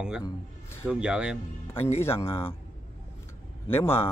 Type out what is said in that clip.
Rất thương vợ em. Anh nghĩ rằng nếu mà.